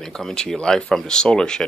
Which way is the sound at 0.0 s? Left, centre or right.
Centre.